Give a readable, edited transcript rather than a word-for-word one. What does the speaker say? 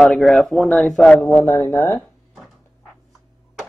Autograph, 195 and 199.